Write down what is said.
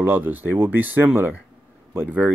Others. They will be similar, but very